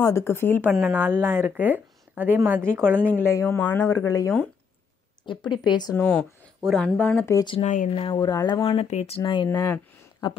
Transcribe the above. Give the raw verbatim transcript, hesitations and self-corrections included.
அதுக்கு ஃபீல் பண்ண நாள்லாம் இருக்குது. அதே மாதிரி குழந்தைங்களையும் மாணவர்களையும் எப்படி பேசணும், ஒரு அன்பான பேச்சுனா என்ன, ஒரு அளவான பேச்சுனா என்ன.